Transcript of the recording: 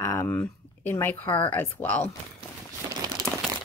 in my car as well.